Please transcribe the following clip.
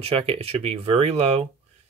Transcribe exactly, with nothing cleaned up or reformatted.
Check it, it should be very low.